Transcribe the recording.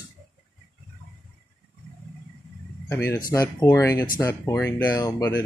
I mean, it's not pouring down, but it